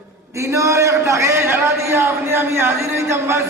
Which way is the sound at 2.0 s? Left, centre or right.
Right.